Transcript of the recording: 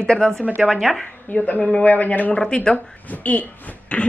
Peter Dan se metió a bañar y yo también me voy a bañar en un ratito. Y